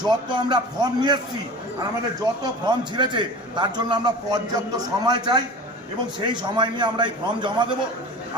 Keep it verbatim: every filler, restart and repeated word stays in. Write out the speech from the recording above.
যত আমরা ফর্ম নিয়ে এসেছি আর আমাদের যত ফর্ম ছিঁড়েছে, তার জন্য আমরা পর্যাপ্ত সময় চাই এবং সেই সময় নিয়ে আমরা এই ফর্ম জমা দেবো।